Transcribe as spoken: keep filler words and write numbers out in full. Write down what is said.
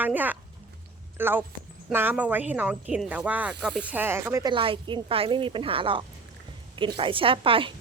เนี่ย เราน้ำเอาไว้ให้น้องกินแต่ว่าก็ไปแช่ก็ไม่เป็นไรกินไปไม่มีปัญหาหรอก กินไปแช่ไป